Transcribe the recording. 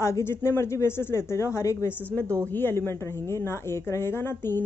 आगे जितने मर्जी बेसिस लेते जाओ, हर एक बेसिस में दो ही एलिमेंट रहेंगे, ना एक रहेगा ना तीन।